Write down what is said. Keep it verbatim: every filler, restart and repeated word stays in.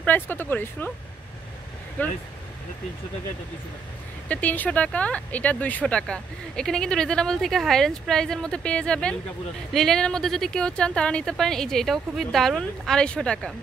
Price কত করে শুরু? এটা তিনশো টাকা, এটা দুইশো টাকা। এটা তিনশো টাকা, এটা দুইশো টাকা। এখানে কিন্তু রিজনেবল থেকে হাই রেঞ্জ প্রাইসের মধ্যে পেয়ে যাবেন। লিলেনের মধ্যে যদি কেউ চান তারা নিতে পারেন। এই যে এটাও খুবই দারুণ, আড়াইশো টাকা।